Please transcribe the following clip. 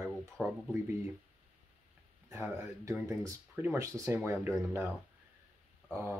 I will probably be doing things pretty much the same way I'm doing them now.